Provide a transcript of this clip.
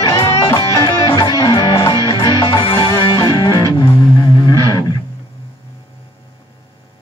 (no speech)